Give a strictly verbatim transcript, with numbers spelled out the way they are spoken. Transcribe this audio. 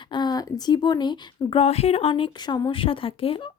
জীবনে গ্রহের অনেক সমস্যা থাকে।